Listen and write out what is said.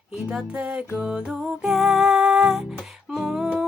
I dlatego lubię.